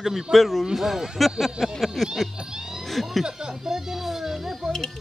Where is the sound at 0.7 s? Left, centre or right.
Centre.